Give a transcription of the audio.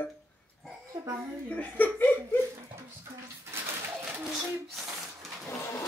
Treba manje za sebe, chips.